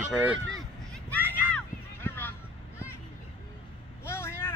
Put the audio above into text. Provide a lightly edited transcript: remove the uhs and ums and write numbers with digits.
Keeper.